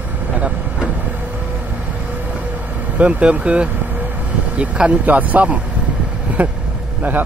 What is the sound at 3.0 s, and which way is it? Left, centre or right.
Speech, right.